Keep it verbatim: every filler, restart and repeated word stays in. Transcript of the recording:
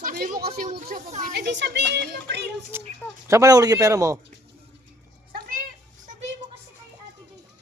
Sabihin mo kasi huwag siya pabili. Eh di sabihin mo, pre. Saan ba nahulog yung pera mo? Sabi, sabihin mo kasi kay Ate Jay.